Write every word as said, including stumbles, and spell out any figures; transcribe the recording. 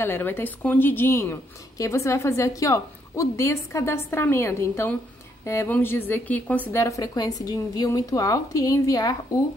Galera, vai estar escondidinho. Que aí você vai fazer aqui, ó, o descadastramento. Então, é, vamos dizer que considera a frequência de envio muito alta e enviar o